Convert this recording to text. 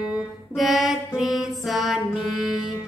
గ రి స ని.